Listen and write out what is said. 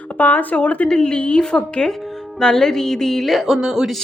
അപ്പോൾ ആ ചോളത്തിന്റെ ലീഫൊക്കെ നല്ല രീതിയിൽ ഒന്ന്.